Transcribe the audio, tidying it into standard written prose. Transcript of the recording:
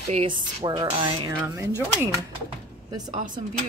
Space where I am enjoying this awesome view.